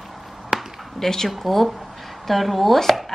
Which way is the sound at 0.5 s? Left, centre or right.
Centre.